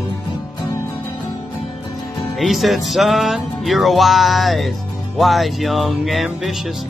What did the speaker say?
And he said, son, you're a wise, wise, young, ambitious